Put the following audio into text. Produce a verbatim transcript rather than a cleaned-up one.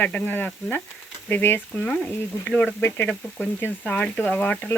అడ్డంగా కాకుండా ఇప్పుడు వేసుకుందాం. ఈ గుడ్లు ఉడకబెట్టేటప్పుడు కొంచెం సాల్ట్ ఆ వాటర్లో.